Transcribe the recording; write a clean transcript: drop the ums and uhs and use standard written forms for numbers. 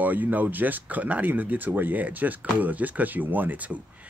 Or, you know, just not even to get to where you're at, just cause you wanted to.